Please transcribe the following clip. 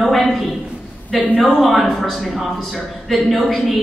MP, that no law enforcement officer, that no Canadian.